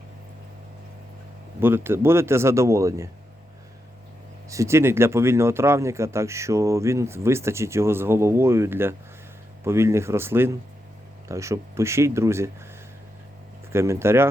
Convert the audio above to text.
Будете задоволені. Світильник для повільного травника, так що він вистачить його з головою для повільних рослин. Так що пишіть, друзі, в коментарях.